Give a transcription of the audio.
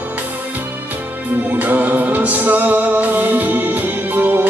紫の。